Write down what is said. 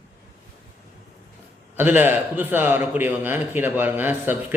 அதில் புதுசாக வரக்கூடியவங்க கீழே பாருங்கள், சப்ஸ்கிரைப்.